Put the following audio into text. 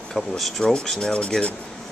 A couple of strokes and that'll get it.